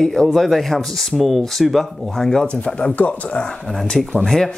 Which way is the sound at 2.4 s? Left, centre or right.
Left.